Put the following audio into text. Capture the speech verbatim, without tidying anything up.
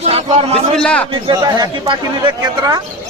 বিসমিল্লাহ। বিক্রেতা একই পাখি নিবে ক্রেতারা।